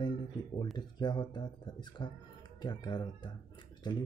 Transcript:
कि वोल्टेज क्या होता है तथा इसका क्या कार्य होता है। तो चलिए।